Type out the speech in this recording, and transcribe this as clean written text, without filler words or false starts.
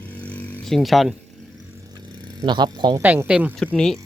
ชิงชัน นะครับ ของแต่งเต็มชุดนี้